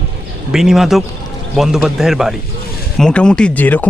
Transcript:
বেণীমাধব বন্দ্যোপাধ্যায়ের বাড়ি। মোটামুটি যেরকম।